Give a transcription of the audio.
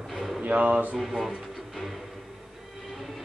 Ja, super.